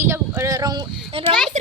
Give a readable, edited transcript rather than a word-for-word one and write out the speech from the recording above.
Rong.